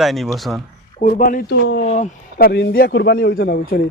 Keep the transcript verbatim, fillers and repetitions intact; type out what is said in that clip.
যায়নি বছর? কুরবানি তো তার ঋণ দিয়া কুরবানি হইতো না, বুঝছো নি?